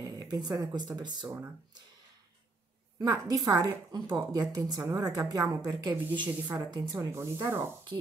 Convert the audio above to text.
Pensate a questa persona, ma di fare un po' di attenzione. Ora capiamo perché vi dice di fare attenzione con i tarocchi.